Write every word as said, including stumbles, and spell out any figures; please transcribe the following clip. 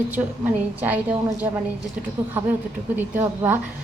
মানে চাহিদা অনুযায়ী, মানে যতটুকু খাবে অতটুকু দিতে হবে বা।